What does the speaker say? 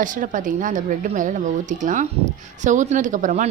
கஸ்டர்டை பார்த்திங்கன்னா அந்த ப்ரெட்டு மேலே நம்ம ஊற்றிக்கலாம். ஸோ ஊற்றுனதுக்கப்புறமா.